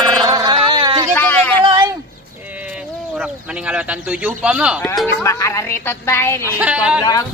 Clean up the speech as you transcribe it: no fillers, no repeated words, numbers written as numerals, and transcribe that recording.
Cik cik lo aing. Urang mending ngalewatan 7 pomo. Geus bakar ritut bae nih goblok.